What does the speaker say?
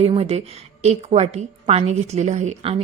मध्ये एक वाटी पाणी घेतलेलं आहे आणि.